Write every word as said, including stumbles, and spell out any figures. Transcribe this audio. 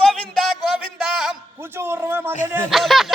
கோவிந்தா கோவிந்தா. பூச்சி விடுறவன் மகனே.